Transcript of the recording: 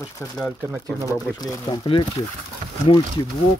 Для альтернативного крепления. В комплекте мультиблок.